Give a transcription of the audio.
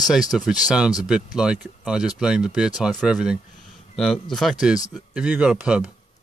Say stuff which sounds a bit like I just blame the beer tie for everything. Now, the fact is, if you've got a pub,